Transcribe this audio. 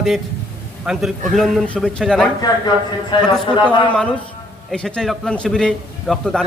আন্তরিক অভিনন্দন, শুভেচ্ছা জানাই। স্বতঃস্ফূর্তভাবে মানুষ এই স্বেচ্ছায় রক্তদান শিবিরে রক্তদান।